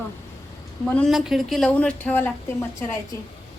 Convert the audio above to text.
म्हणून ना खिडकी लावूनच ठेवा लागते मच्छरायची.